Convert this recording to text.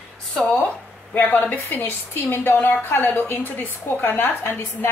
So we are going to be finished steaming down our callaloo into this coconut and this